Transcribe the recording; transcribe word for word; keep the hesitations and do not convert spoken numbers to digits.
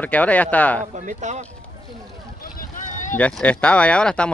Porque ahora ya está. Ah, para mí estaba. Ya estaba y ahora estamos.